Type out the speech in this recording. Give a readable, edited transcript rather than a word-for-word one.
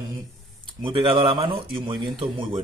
Muy pegado a la mano y un movimiento muy bueno.